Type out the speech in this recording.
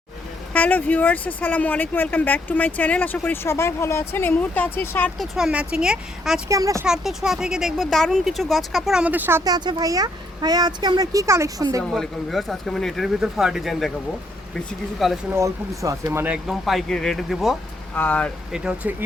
Hello viewers, আসসালামু আলাইকুম, welcome back to my channel. আশা করি সবাই ভালো আছেন। এই মুহূর্তে আছি সার্থ ছোঁয়া ম্যাচিংয়ে। আজকে আমরা সার্থ ছোঁয়া থেকে দেখব দারুণ কিছু গজ কাপড়। আমাদের সাথে আছে ভাইয়া। ভাইয়া, আজকে আমরা কি কালেকশন দেখব? আসসালামু আলাইকুম ভিউয়ার্স, আজকে আমি নেটের ভিতর ফার ডিজাইন দেখাবো। বেশি কিছু কালেকশনে অল্প কিছু আছে, মানে একদম পাইকারি রেটে দেবো। আর এটা হচ্ছে।